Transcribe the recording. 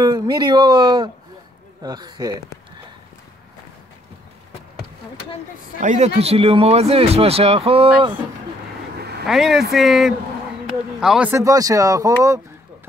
می‌ری بابا. آخه آیدا کوچولو مواظبش باشه. خب امیر حسین حواست باشه. خب.